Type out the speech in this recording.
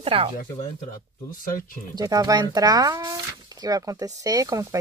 Entrar, ó. O dia que vai entrar, tudo certinho. O dia que ela vai entrar, o que vai acontecer, como que vai.